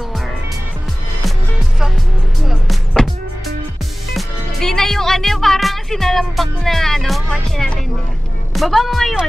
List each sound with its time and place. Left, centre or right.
3.0 s music: centre
4.6 s music: centre
7.2 s speech: left
8.5 s speech: centre